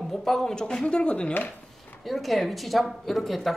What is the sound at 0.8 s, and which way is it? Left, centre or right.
Speech, left.